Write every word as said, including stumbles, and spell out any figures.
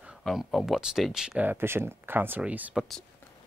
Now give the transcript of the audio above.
um, on what stage uh, patient cancer is. But